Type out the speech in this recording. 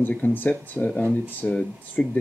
The concept and its strict.